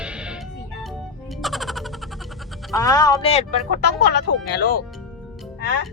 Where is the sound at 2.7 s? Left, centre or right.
Centre.